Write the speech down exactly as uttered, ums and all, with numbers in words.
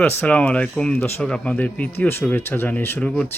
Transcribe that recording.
আসসালামু আলাইকুম দর্শক, আপনাদের প্রীতি ও শুভেচ্ছা জানিয়ে শুরু করছি।